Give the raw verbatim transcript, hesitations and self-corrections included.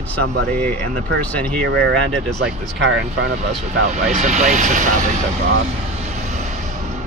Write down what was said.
Somebody, and the person he rear-ended is like this car in front of us without license plates and probably took off.